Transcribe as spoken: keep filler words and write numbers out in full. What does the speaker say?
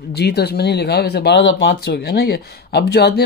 जी तो इसमें नहीं लिखा, वैसे बारह हज़ार पाँच सौ गया ना ये। अब जो आदमी।